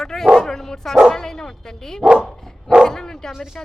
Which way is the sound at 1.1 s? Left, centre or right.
Centre.